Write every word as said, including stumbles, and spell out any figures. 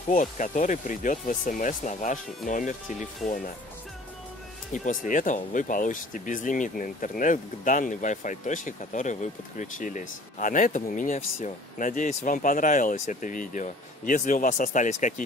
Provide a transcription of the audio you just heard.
Код, который придет в СМС на ваш номер телефона. И после этого вы получите безлимитный интернет к данной Wi-Fi точке, к которой вы подключились. А на этом у меня все. Надеюсь, вам понравилось это видео. Если у вас остались какие-то